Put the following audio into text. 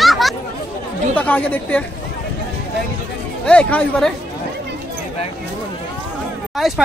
जूता कहाँ के देखते हैं? ए कहाँ जूता रे?